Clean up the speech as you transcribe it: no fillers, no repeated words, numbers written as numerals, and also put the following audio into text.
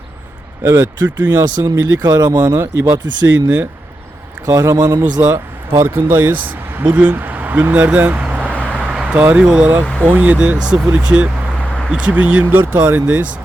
Evet, Türk dünyasının milli kahramanı İbad Hüseyinli kahramanımızla parkındayız. Bugün günlerden tarih olarak 17.02.2024 tarihindeyiz.